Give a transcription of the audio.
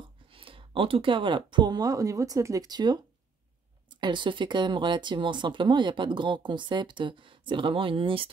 En tout cas, voilà, pour moi, au niveau de cette lecture, elle se fait quand même relativement simplement. Il n'y a pas de grand concept, c'est vraiment une histoire.